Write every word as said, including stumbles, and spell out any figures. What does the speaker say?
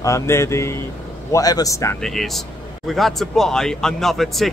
Um, near the whatever stand it is. We've had to buy another ticket.